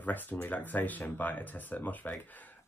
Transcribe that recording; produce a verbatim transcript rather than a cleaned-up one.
Rest and Relaxation by Ottessa Moshfegh.